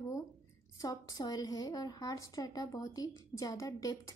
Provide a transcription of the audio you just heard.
वो soft soil है और हार्ड स्ट्रेटा बहुत ही ज़्यादा डेप्थ।